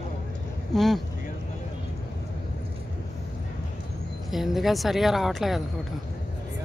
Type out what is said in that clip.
ఎందుకని సరిగా రావట్లేదు కదా ఫోటో.